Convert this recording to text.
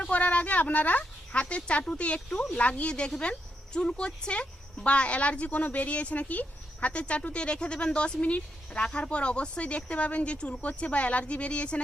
করার আগে আপনারা হাতের চাটুতে একটু লাগিয়ে দেখবেন চুলকোচ্ছে বা অ্যালার্জি কোনো বেরিয়েছে নাকি। হাতের চাটুতে রেখে দেবেন 10 মিনিট। রাখার পর অবশ্যই দেখতে পাবেন যে চুলকোচ্ছে বা অ্যালার্জি বেরিয়েছে।